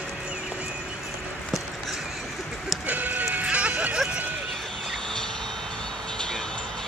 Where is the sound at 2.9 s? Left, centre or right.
Right.